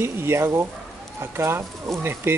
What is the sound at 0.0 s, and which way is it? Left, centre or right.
Speech, right.